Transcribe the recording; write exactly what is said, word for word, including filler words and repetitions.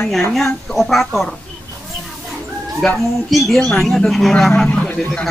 Nanyanya ke operator. Nggak mungkin dia nanya ke kelurahan, ke B P K.